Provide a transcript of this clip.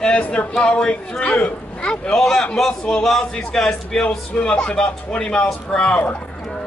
As they're powering through. And all that muscle allows these guys to be able to swim up to about 20 miles per hour.